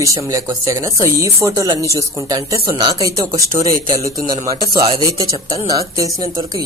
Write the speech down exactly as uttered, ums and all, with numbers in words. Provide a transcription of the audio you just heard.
విషయం లేకొస్తే కనుక సో ఈ ఫోటోలు అన్ని చూసుకుంటా అంటే సో నాకైతే ఒక స్టోరీ అయితే అల్లుతుందన్నమాట. సో అదైతే చెప్తాను. నాకు తెలిసినంత వరకు.